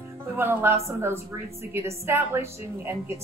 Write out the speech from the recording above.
We want to allow some of those roots to get established and get